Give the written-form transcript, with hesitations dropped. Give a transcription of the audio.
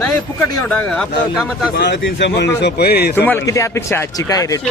नाही, फुकट घेऊन टाका, आपलं कामच असं. 3 सांभाळणं सोपं आहे. तुम्हाला किती अपेक्षा आहे आजची? काय रेट?